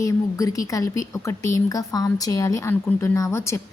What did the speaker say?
ఏ ముగ్గురికి కలిపి ఒక టీమ్గా ఫామ్ చేయాలి అనుకుంటున్నావో చెప్పు.